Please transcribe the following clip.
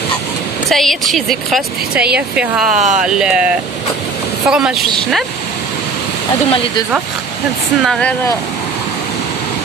حتى هي cheesy crust، حتى هي فيها الفرomاج في الجناب. هادو هما les deux offres. كنتسنى غير.